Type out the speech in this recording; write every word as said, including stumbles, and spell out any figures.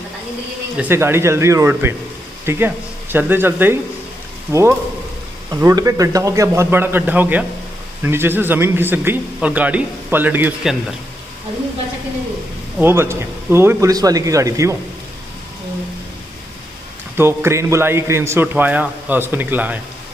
पता नहीं दिल्ली में। जैसे गाड़ी चल रही है रोड पे, ठीक है, चलते चलते ही वो रोड पे गड्ढा हो गया, बहुत बड़ा गड्ढा हो गया, नीचे से ज़मीन खिसक गई और गाड़ी पलट गई उसके अंदर। आदमी बचा कि नहीं? वो बच गया, वो भी पुलिस वाले की गाड़ी थी वो। तो क्रेन बुलाई, क्रेन से उठवाया और उसको निकला है।